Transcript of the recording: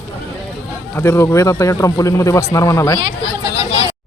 आता ऋग्वेद आता या ट्रम्पोलिनमध्ये बसणार म्हणालाय.